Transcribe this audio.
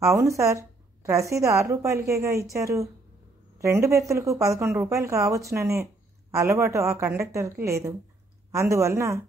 అవును సార్, రసీదు 6 రూపాయలకేగా ఇచ్చారు. రెండు బెర్తులకు 11 రూపాయలు కావచ్చుననే అలవాటు ఆ కండక్టర్కి లేదు. అందువలన.